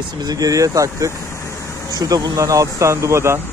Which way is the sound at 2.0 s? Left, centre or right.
Right.